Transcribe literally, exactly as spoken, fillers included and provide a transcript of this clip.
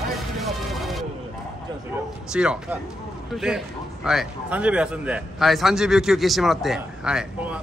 白。で、はい、さんじゅうびょう休んで、はい、さんじゅうびょう休憩してもらって、はい。